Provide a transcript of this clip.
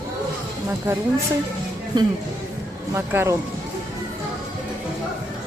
Макарунцы. Макарон.